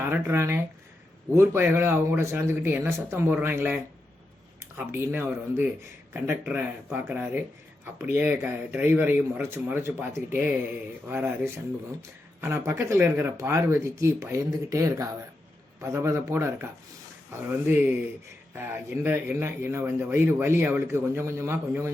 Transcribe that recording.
அரட்டுறானே, ஊர் பயகளும் அவங்க கூட சேர்ந்துக்கிட்டு என்ன சத்தம் போடுறாங்களே அப்படின்னு அவர் வந்து கண்டக்டரை பார்க்குறாரு. அப்படியே டிரைவரையும் முறைச்சி முறைச்சி பார்த்துக்கிட்டே வராரு சண்முகம். ஆனால் பக்கத்தில் இருக்கிற பார்வதிக்கு பயந்துக்கிட்டே இருக்கா, அவ பதபதப்போடு இருக்கா. அவர் வந்து என்ன என்ன என்ன இந்த வயிறு வலி அவளுக்கு கொஞ்சம் கொஞ்சமாக கொஞ்சம்.